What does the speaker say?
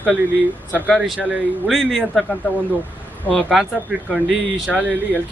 ಕಲೀಲಿ, ಸರ್ಕಾರಿ ಶಾಲೆ ಉಳೀಲಿ ಅಂತಕ್ಕಂಥ ಒಂದು ಕಾನ್ಸೆಪ್ಟ್ ಇಟ್ಕೊಂಡು ಈ ಶಾಲೆಯಲ್ಲಿ ಎಲ್.